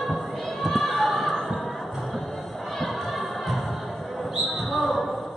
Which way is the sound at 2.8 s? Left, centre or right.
Centre.